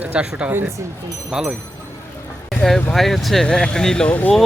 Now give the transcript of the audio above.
400 টাকাতে ভালোই। ভাই হচ্ছে একটা নিল, ও।